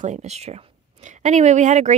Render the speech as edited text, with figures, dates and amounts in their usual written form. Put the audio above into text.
Claim is true. Anyway, we had a great